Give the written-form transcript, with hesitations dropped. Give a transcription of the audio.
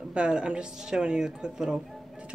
But I'm just showing you a quick little tutorial.